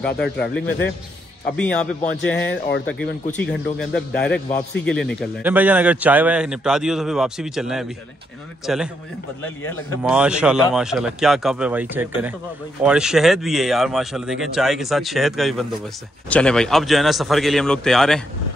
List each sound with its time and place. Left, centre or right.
0.6 s a man's voice: centre
10.1 s speech: centre